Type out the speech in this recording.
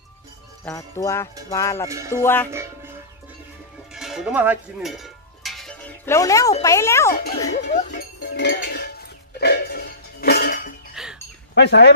ละตัว ว่าละตัว ผมต้องมาหากินนี่ เร็วๆ ไปแล้ว ไปใส่